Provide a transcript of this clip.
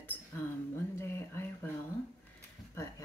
One day I will. But yeah.